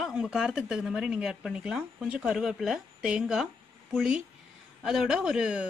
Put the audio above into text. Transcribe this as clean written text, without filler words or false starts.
உங்கள் காரத்துக்கு தகுந்த மாதிரி நீங்கள் ஆட் பண்ணிக்கலாம். கொஞ்சம் கருவேப்பிலை, தேங்காய், புளி, அதோட ஒரு